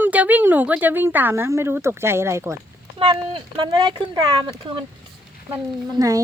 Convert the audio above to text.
จะวิ่งหนูก็จะวิ่งตามนะ ไม่รู้ตกใจอะไรก่อน มันไม่ได้ขึ้นรา มันคือมัน ไหน